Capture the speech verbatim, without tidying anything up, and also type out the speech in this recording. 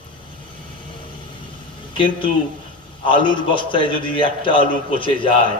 কিন্তু আলুর বস্তায় যদি একটা আলু পচে যায়।